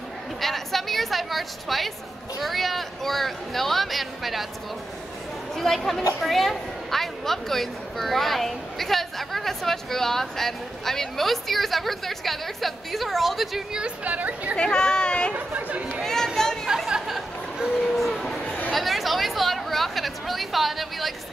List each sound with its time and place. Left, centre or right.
0.4 s a woman's voice: centre
5.6 s a woman's voice: centre
13.7 s a woman's voice: right
14.6 s speech: centre
15.3 s a woman's voice: right
16.0 s chatter: centre
16.6 s chatter: centre
17.9 s a sound: centre